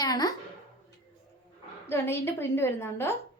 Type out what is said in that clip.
ആണ്. ഇതുണ്ട്, ഇതിന്റെ പ്രിന്റ് വരുന്നുണ്ട്.